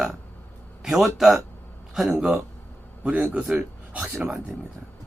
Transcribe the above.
배웠다 하는 거, 우리는 그것을 확신하면 안 됩니다.